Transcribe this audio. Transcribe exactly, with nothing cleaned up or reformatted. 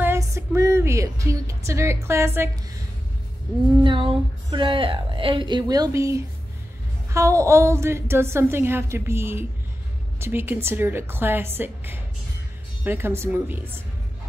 Classic movie. Do you consider it classic? No, but I, I, it will be. How old does something have to be to be considered a classic when it comes to movies?